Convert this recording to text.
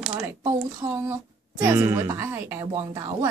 佢嚟煲湯咯，即係有時會擺係黃豆或。